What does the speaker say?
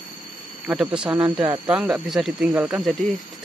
Ada pesanan datang nggak bisa ditinggalkan, jadi.